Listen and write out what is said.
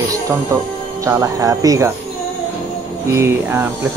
ఇష్టంతో చాలా హ్యాపీగా ఈ యాంప్లిఫై.